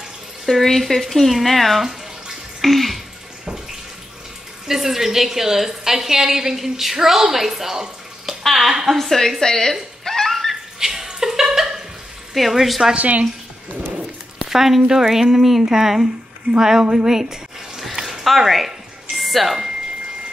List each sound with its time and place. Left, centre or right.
0.5 s speech: centre
4.6 s a woman's voice: centre
8.3 s bathtub: centre
8.9 s a woman's voice: centre
10.0 s a sound: centre
10.8 s a sound: centre
12.4 s speech: centre
12.9 s speech: right
14.4 s a sound: centre
14.9 s a woman's voice: centre
16.9 s a sound: centre
19.1 s music: centre